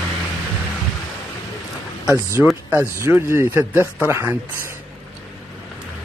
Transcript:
Azul, azul i taddart Ṭriḥant.